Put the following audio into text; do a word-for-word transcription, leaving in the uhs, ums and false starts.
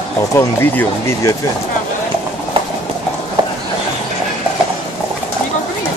Ho fatto un video, un video è.